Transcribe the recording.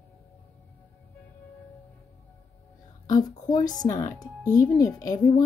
Of course not. Even if everyone